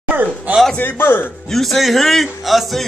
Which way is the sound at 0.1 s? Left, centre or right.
Right.